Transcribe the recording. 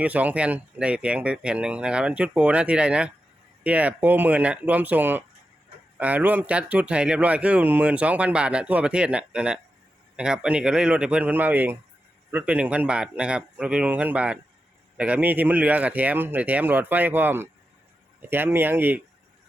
อยู่สองแผ่นได้แผงไปแผ่นหนึ่งนะครับอันชุดโปรนะที่ได้นะ ที่โปรหมื่นนะรวมส่ง รวมจัดชุดให้เรียบร้อยคือ12,000 บาทนะทั่วประเทศนะนั่นนะ นะครับ อันนี้ก็เลยลดให้เพิ่นเพิ่นมาเอาเอง ลดไป1,000 บาทนะครับลดไป1,000 บาท แล้วก็มีที่มันเหลือก็แถมได้แถมหลอดไฟพร้อม แถมมีหยังอีก